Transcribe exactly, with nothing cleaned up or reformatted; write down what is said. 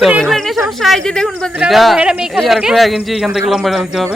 এগুলো নিয়ে সমস্যা। এই যে দেখুন বন্ধুরা, এটা আমার ভাইয়ের আমি এখান থেকে এই আর একটু এক ইঞ্চি এখান থেকে লম্বা হইতে হবে।